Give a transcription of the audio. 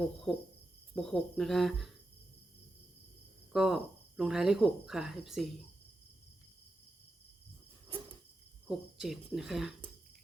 บวก6บวก6นะคะ ก็ลงท้ายเลข6ค่ะ FC 67นะคะ